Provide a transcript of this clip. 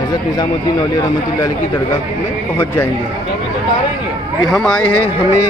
हज़रत निज़ामुद्दीन औलिया रहमतुल्लाह अलैह की दरगाह में पहुंच जाएंगे। अभी हम आए हैं, हमें।